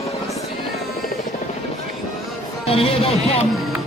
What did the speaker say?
And here they come.